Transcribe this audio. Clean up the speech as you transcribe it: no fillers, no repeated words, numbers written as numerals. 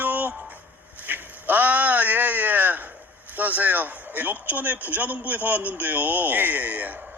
아, 예, 예. 어서오세요. 역전의 부자농부에서 왔는데요. 예, 예, 예.